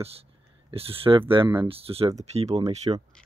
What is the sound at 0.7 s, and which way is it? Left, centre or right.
Speech, right.